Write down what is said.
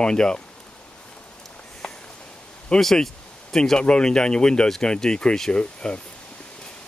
Find out. Obviously, things like rolling down your windows is going to decrease your